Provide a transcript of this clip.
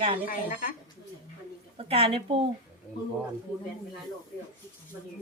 กาเลย ไปนะคะ ประกาศในปู เจริญพร